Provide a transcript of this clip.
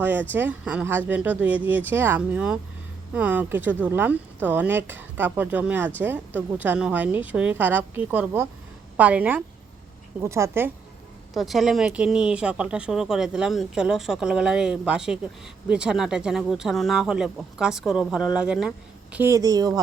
হয়েছে। আমার হাজব্যান্ডও ধুয়ে দিয়েছে, আমিও কিছু ধুলাম। তো অনেক কাপড় জমে আছে, তো গুছানো হয়নি। শরীর খারাপ, কি করব, পারি না গুছাতে। তো ছেলে মেয়েকে নিয়ে সকালটা শুরু করে দিলাম। চলো সকালবেলার এই বাসি বিছানা টিছানা গুছানো না হলে কাজ করো ভালো লাগে না, খেয়ে দিয়েও।